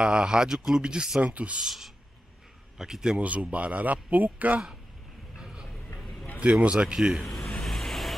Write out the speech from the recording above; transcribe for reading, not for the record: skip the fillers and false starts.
A Rádio Clube de Santos. Aqui temos o Bar Arapuca. Temos aqui.